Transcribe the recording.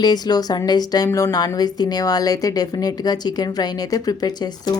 విలేజ్లో సండేస్ టైంలో non veg తినే వాళ్ళైతే డెఫినెట్గా చికెన్ ఫ్రైని అయితే ప్రిపేర్ చేస్తూ.